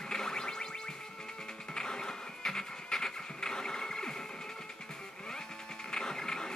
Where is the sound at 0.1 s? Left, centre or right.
Left.